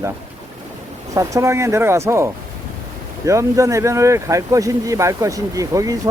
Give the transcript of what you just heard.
사천항에 내려가서 염전해변을 갈 것인지 말 것인지 거기서.